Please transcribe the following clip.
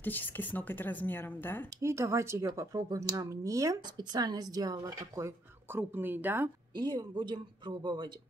Практически с ноготь размером, да? И давайте ее попробуем на мне. Специально сделала такой крупный, да? И будем пробовать.